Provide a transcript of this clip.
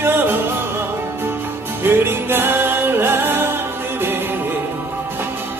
흐린 가을 하늘에.